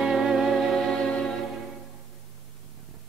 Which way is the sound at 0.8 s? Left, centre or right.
Centre.